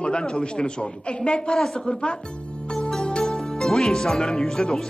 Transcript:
Olmadan çalıştığını sorduk. Ekmek parası kurban. Bu insanların %90'ı.